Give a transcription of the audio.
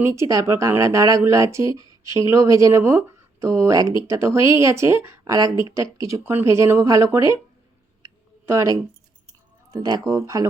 নিচ্ছি। তারপর কাঁকড়া দাঁড়াগুলো আছে সেগুলোও ভেজে নেব। তো একদিকটা তো হয়েই গেছে, আর একদিকটা কিছুক্ষণ ভেজে নেবো ভালো করে। তো দেখো ভালো।